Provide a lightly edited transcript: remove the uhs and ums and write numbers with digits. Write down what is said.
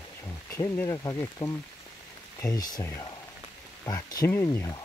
이렇게 내려가게끔 돼 있어요. 막히면요.